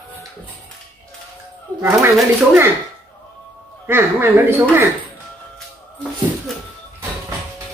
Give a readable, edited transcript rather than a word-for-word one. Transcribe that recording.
Rồi không ăn nữa đi xuống ha. Ha, không ăn nữa đi xuống ha.